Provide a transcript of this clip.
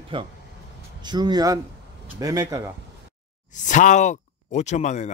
평 중요한 매매가가 4억 5천만 원에.